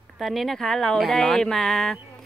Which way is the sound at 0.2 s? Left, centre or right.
Centre.